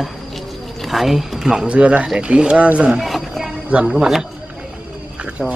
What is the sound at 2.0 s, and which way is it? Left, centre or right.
Speech, centre.